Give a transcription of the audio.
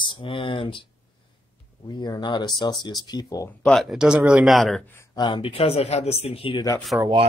And we are not a Celsius people, but it doesn't really matter because I've had this thing heated up for a while.